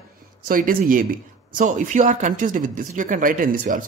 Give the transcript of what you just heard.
So it is AB. So if you are confused with this, you can write it in this way also.